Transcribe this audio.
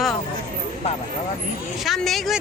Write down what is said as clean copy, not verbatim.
সামনে এগিয়ে।